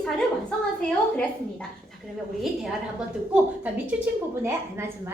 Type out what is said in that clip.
기사를 완성하세요. 그랬습니다. 자, 그러면 우리 대화를 한번 듣고 자, 밑줄 친 부분에 알맞은 말.